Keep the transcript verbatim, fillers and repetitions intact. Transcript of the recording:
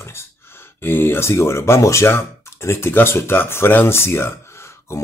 Eh, así que bueno, vamos ya. En este caso está Francia.